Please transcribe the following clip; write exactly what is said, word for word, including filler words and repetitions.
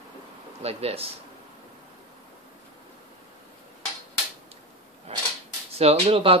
Like this. All right. So a little about